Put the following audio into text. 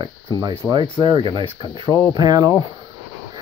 Some nice lights there. We got a nice control panel.